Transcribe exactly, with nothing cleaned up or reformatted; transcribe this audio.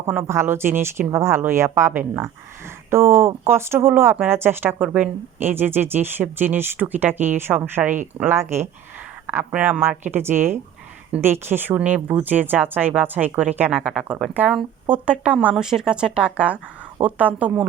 কখনো ভালো জিনিস কিংবা ভালো ইয়া পাবেন না। তো কষ্ট হলেও আপনারা চেষ্টা করবেন এই যে যে যেসব জিনিস টুকিটাকি সংসারে লাগে, আপনারা মার্কেটে যেয়ে দেখে শুনে বুঝে যাচাই বাছাই করে কেনাকাটা করবেন, কারণ প্রত্যেকটা মানুষের কাছে টাকা অত্যন্ত মূল্য।